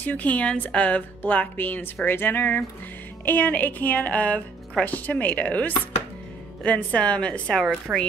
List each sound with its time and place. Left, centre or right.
0.0 s a woman's voice: centre
7.9 s speech: centre